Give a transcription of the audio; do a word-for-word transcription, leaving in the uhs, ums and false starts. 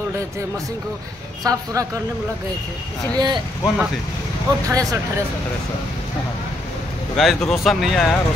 रहे थे, मशीन को साफ सुथरा करने में लग गए थे, इसलिए। कौन मशीन? वो thresher thresher thresher. तो गाइस तो रोशन नहीं आया।